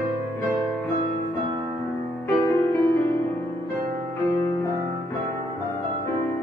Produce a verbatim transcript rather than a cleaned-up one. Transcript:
(no speech)